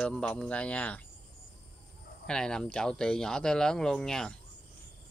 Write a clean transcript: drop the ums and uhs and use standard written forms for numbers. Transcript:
Đơm bông ra nha. Cái này nằm chậu từ nhỏ tới lớn luôn nha.